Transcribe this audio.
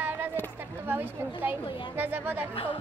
Razem startowałyśmy tutaj na zawodach w